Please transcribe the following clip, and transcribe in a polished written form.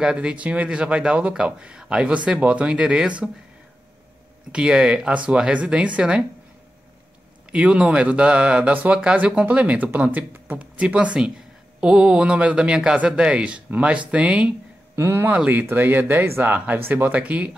Direitinho, ele já vai dar o local. Aí você bota o endereço, que é a sua residência, né? E o número da sua casa e o complemento. Pronto, tipo assim, o número da minha casa é 10, mas tem uma letra e é 10A. Aí você bota aqui.